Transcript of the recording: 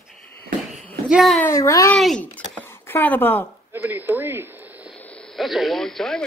Yay, right! Incredible. 73. That's a long time.